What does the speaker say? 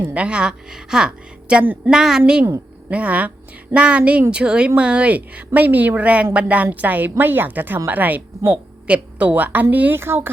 นะคะค่ะจะหน้านิ่งนะคะหน้านิ่งเฉยเมย ไม่มีแรงบันดาลใจไม่อยากจะทำอะไรหมกเก็บตัว อันนี้เข้า